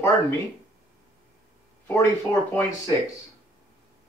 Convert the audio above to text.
Pardon me, 44.6.